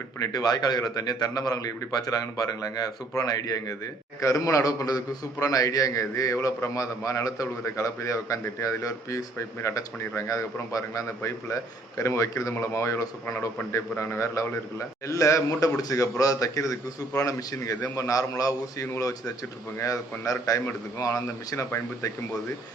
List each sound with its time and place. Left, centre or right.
0.2 s a man's voice: left